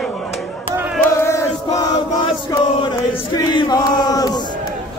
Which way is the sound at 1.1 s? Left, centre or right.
Centre.